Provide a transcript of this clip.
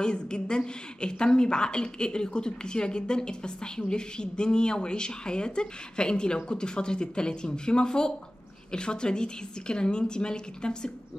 جدا، اهتمي بعقلك، اقري كتب كتيرة جدا، اتفسحي ولفي الدنيا وعيشي حياتك. فانت لو كنت في فترة ال30 فيما فوق، الفترة دي تحسي كده ان انت ملكه نفسك.